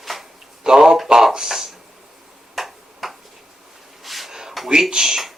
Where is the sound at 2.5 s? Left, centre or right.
Centre.